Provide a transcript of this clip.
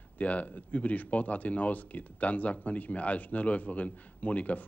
Der über die Sportart hinausgeht, dann sagt man nicht mehr Eisschnellläuferin Monika.